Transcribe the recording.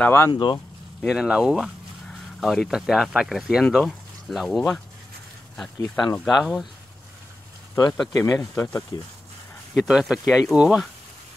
Grabando, miren la uva. Ahorita ya está creciendo la uva. Aquí están los gajos. Todo esto aquí, miren, todo esto aquí. Aquí todo esto aquí hay uva.